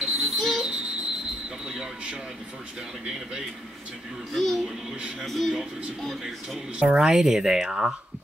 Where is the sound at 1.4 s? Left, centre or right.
Centre.